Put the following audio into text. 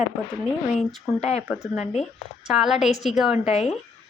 సరిపోతుంది, వేయించుకుంటే అయిపోతుందండి. చాలా టేస్టీగా ఉంటాయి.